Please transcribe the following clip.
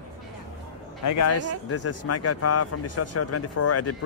Hey guys, this is Mike Paar from the SHOT Show 24 at the